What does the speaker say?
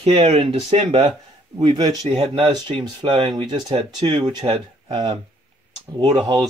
Here in December, we virtually had no streams flowing. We just had two which had water holes.